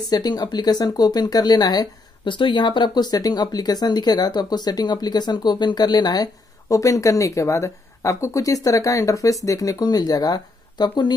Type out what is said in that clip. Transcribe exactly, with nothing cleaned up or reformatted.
Setting application को open कर लेना है। दोस्तों यहाँ पर आपको सेटिंग एप्लीकेशन दिखेगा, तो आपको सेटिंग एप्लीकेशन को ओपन कर लेना है। ओपन करने के बाद आपको कुछ इस तरह का इंटरफेस देखने को मिल जाएगा। तो आपको।